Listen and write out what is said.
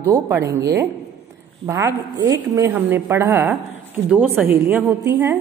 2 पढ़ेंगे। भाग 1 में हमने पढ़ा कि दो सहेलियां होती हैं।